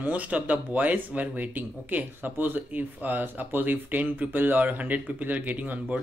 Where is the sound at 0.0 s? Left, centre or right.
Right.